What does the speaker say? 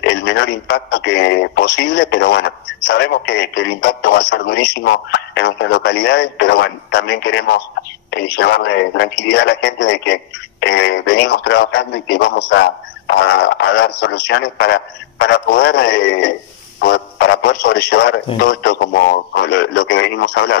El menor impacto que posible, pero bueno, sabemos que el impacto va a ser durísimo en nuestras localidades, pero bueno, también queremos llevarle tranquilidad a la gente de que venimos trabajando y que vamos a dar soluciones para poder sobrellevar todo esto como lo que venimos hablando.